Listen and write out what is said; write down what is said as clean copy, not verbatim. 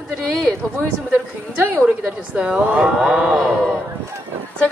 분들이 더보이즈 무대를 굉장히 오래 기다리셨어요. 네. 제가